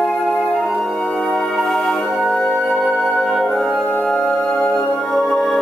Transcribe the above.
(no speech)